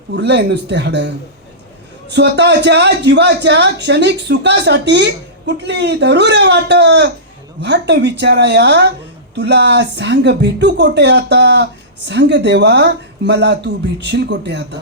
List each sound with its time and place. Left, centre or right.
0.1 s speech: right